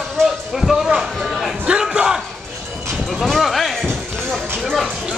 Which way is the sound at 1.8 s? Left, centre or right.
Centre.